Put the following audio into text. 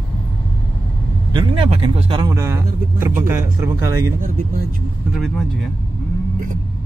Dulu ini apa kan kok sekarang udah terbengkalai gini? Penerbit Maju. Penerbit Maju ya.